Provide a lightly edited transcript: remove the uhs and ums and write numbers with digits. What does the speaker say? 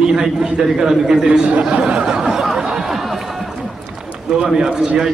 に入って左から抜けてるし、野上は口開い